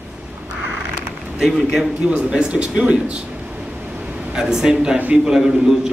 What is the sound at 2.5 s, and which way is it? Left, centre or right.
Speech, right.